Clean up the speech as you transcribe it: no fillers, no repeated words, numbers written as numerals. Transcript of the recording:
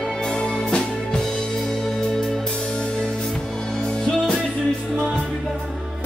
So this is my goodbye.